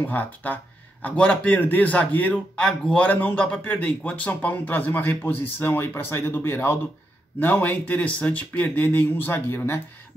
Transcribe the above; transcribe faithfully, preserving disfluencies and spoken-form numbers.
Rato, tá? Agora perder zagueiro, agora não dá para perder. Enquanto o São Paulo não trazer uma reposição aí para a saída do Beraldo, não é interessante perder nenhum zagueiro, né?